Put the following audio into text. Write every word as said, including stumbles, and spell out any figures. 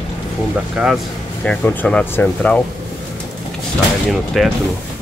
Fundo da casa, tem ar-condicionado central, que sai ali no teto, no,